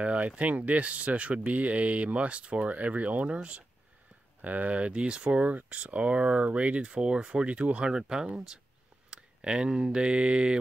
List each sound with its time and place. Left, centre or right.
0.0 s speech: right
4.4 s speech: right